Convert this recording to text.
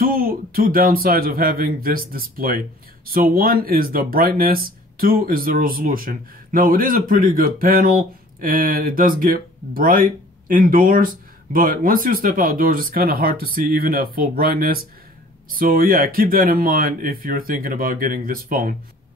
Two downsides of having this display. So one is the brightness, two is the resolution. Now it is a pretty good panel and it does get bright indoors, but once you step outdoors it's kind of hard to see even at full brightness. So yeah, keep that in mind if you're thinking about getting this phone.